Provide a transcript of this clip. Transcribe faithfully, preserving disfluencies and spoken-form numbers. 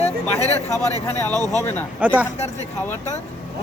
বাইরের খাবার এখানে অ্যালাউ হবে না। আচ্ছা। এখানকার যে খাবারটা।